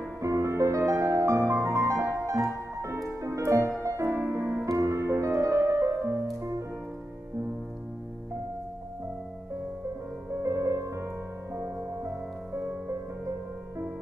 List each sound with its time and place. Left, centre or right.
0.2 s music: right
10.4 s music: right
11.5 s music: right